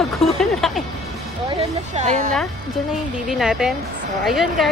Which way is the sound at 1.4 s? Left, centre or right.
Centre.